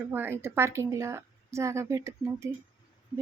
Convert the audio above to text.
इथं पार्किंगला जागा भेटत नव्हती.